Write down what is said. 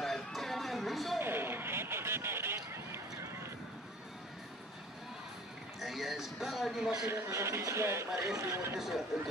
Colin Rousseau. En Jens Bella die was hier even zijn fiets kwijt, maar heeft nu ondertussen.